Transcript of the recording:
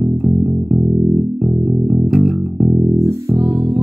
The phone.